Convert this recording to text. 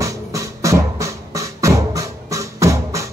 (no speech)